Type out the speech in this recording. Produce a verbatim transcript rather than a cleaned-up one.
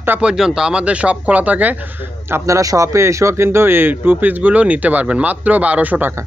পর্যন্ত আমাদের শপ খোলা থাকে, আপনারা শপে এসেও কিন্তু এই টু পিসগুলো নিতে পারবেন মাত্র বারোশো টাকা।